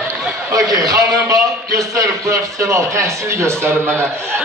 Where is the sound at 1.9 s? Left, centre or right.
Right.